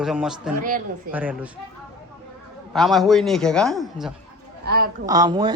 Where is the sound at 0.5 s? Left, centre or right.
Right.